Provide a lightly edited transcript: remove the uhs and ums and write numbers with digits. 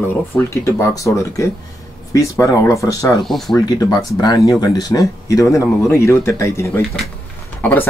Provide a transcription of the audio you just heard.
வரும். ஃபுல் கிட்டு பாக்ஸோட இருக்குது. பீஸ் பாருங்கள், அவ்வளோ ஃப்ரெஷ்ஷாக இருக்கும். Full kit box, brand new condition. இது வந்து நம்ம வெறும் 28,500 ரூபாய்க்கு தரோம். அப்புறம்.